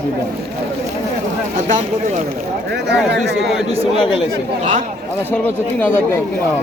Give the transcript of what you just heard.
আর দাম কত পারবে না? 20 20 গেলেছে। আমরা সর্বোচ্চ 3000 কিনা।